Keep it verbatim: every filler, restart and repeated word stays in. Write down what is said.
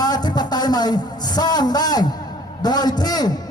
ธิปไตยใหม่สร้างได้ โดยที่